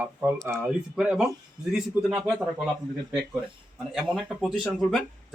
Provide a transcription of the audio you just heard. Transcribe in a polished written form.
Call receive করে এবং যদি রিসিভ করতে না পারে তারা কল আপনাদেরকে ব্যাক করে। মানে এমন একটা প্রতিষ্ঠান খুলবেন।